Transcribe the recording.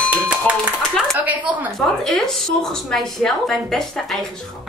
Dit is gewoon... Applaus. Oké, volgende. Wat is volgens mijzelf mijn beste eigenschap?